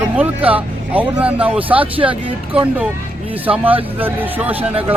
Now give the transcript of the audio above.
ಮೂಲಕ ಅವ್ರನ್ನ ನಾವು ಸಾಕ್ಷಿಯಾಗಿ ಇಟ್ಕೊಂಡು ಈ ಸಮಾಜದಲ್ಲಿ ಶೋಷಣೆಗಳ.